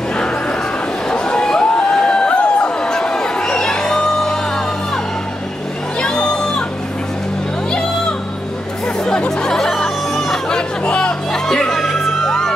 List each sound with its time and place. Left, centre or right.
1.1 s a sound: centre
5.9 s music: centre
9.4 s music: centre
11.7 s music: centre